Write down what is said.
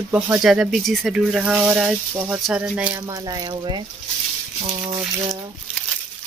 बहुत ज़्यादा busy schedule रहा और आज बहुत सारा नया माल आया हुआ है और।